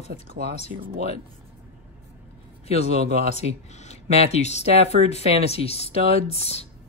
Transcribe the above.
If that's glossy or what. Feels a little glossy. Matthew Stafford, Fantasy Studs.